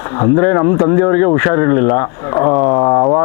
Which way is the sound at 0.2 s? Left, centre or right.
Left.